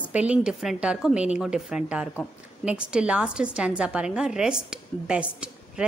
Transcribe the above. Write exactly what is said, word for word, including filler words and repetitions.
Spelling டிஃப்ரெண்ட்டாக இருக்கும், மீனிங்கும் டிஃப்ரெண்ட்டாக இருக்கும். Next last stanza பாருங்கள். Rest best.